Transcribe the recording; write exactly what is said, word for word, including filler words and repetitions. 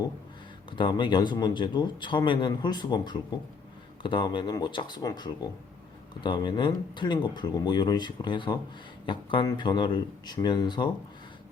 그 다음에 연습 문제도 처음에는 홀수번 풀고, 그 다음에는 뭐 짝수번 풀고, 그 다음에는 틀린 거 풀고, 뭐 이런 식으로 해서 약간 변화를 주면서.